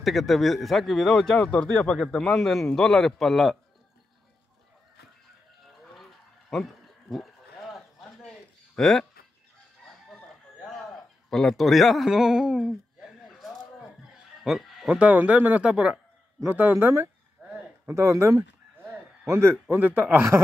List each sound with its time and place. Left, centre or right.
0.0 s speech: centre
6.5 s goat: centre
8.2 s a sound: centre
10.6 s a man's voice: centre
13.3 s a sound: centre
14.9 s speech: centre
16.4 s a man's voice: right
19.7 s speech: right